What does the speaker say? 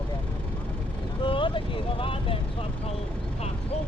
เออ ตะกี้ก็ว่าแบกสอบเข่าข้ามทุ่ง